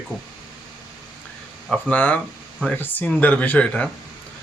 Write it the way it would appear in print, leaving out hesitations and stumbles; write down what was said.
খুব আপনার মানে একটা চিন্তার বিষয় এটা।